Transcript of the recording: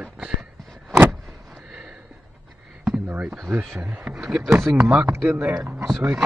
In the right position. Let's get this thing mucked in there so I